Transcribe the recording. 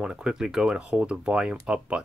Want to quickly go and hold the volume up button.